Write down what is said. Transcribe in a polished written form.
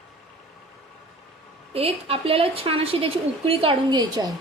एक आपल्याला छान अशी त्याची उकळी काढून घ्यायची आहे.